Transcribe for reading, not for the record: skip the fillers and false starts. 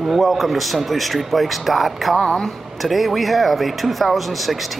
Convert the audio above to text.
Welcome to simplystreetbikes.com. Today we have a 2016